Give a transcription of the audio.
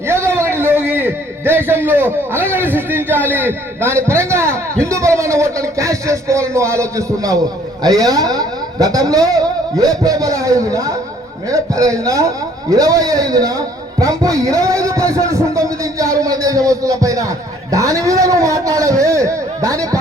ఏదో ఒకటి లోగి దేశంలో అలజడి సృష్టించాలి, దాని పరంగా హిందూపరమైన ఓట్లను క్యాష్ చేసుకోవాలని నువ్వు ఆలోచిస్తున్నావు. అయ్యా, గతంలో ఏప్రిల్ 15న, మే 15న, 25న ట్రంప్ 25% సుంకం విధించారు మన దేశ వస్తువుల పైన. దాని మీద నువ్వు మాట్లాడవే, దాని.